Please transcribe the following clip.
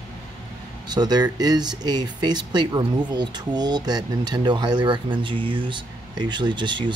So there is a faceplate removal tool that Nintendo highly recommends you use. I usually just use